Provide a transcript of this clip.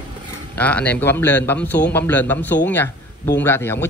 Đó, anh em cứ bấm lên bấm xuống, bấm lên bấm xuống nha. Buông ra thì không có.